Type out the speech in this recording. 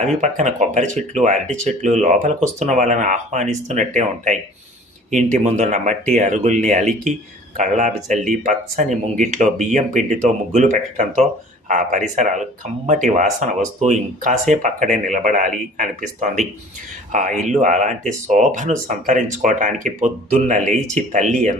బావి పక్కన కొబ్బరి చెట్లు, అరటి చెట్లు లోపలికొస్తున్న వాళ్ళని ఆహ్వానిస్తున్నట్టే ఉంటాయి. ఇంటి ముందున్న మట్టి అరుగుల్ని అలికి కళ్ళాపి చల్లి పచ్చని ముంగిట్లో బియ్యం పిండితో ముగ్గులు పెట్టడంతో ఆ పరిసరాలు కమ్మటి వాసన వస్తూ ఇంకాసేపు అక్కడే నిలబడాలి అనిపిస్తోంది. ఆ ఇల్లు అలాంటి శోభను సంతరించుకోవటానికి పొద్దున్న లేచి తల్లి.